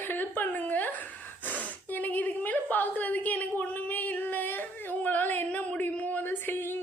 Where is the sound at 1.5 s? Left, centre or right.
Left.